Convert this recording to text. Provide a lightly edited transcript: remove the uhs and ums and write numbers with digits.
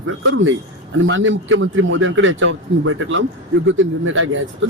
करू नये आणि माननीय मुख्यमंत्री मोदींकडे याच्यावरती मी बैठक लावून योग्य ते निर्णय काय घ्यायचा तो.